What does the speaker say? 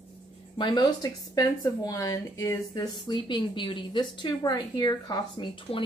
My most expensive one is this Sleeping Beauty. This tube right here cost me